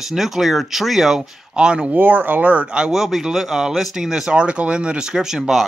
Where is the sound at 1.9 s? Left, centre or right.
Right.